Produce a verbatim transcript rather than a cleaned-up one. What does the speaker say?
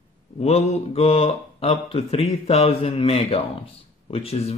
will go up to three thousand mega ohms, which is